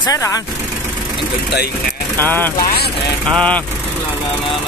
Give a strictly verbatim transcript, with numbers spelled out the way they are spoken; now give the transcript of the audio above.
Xét hả anh? Em đựng tiền nè, À. lá nè. À. Là, là, là,